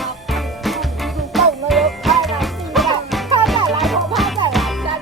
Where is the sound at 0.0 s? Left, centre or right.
Centre.